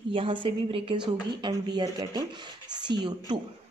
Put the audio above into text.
यहाँ से भी ब्रेकेज होगी and we are getting CO2।